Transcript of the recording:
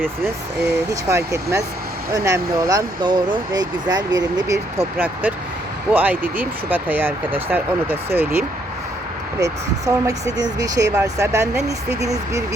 Hiç fark etmez. Önemli olan doğru ve güzel, verimli bir topraktır. Bu ay dediğim Şubat ayı arkadaşlar. Onu da söyleyeyim. Evet, sormak istediğiniz bir şey varsa, benden istediğiniz bir